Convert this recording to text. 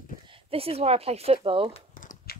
This is where I play football.